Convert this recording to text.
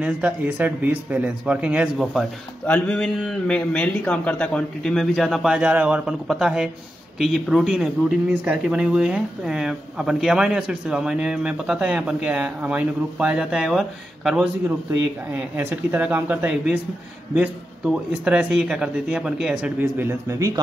The acid base balance working as buffer. तो albumin में mainly काम करता है, क्वांटिटी में भी ज़्यादा पाया जा रहा है और अपन को पता है कि ये प्रोटीन है, प्रोटीन मीन्स क्या के बने हुए हैं अपन के अमाइनो एसिड से। अमाइनो में बताता है अपन के अमाइनो ग्रुप पाया जाता है और कार्बोक्सी ग्रुप, तो ये एक एसिड की तरह काम करता है, एक बेस, तो इस तरह से ये क्या कर देते हैं अपन के acid base balance में भी।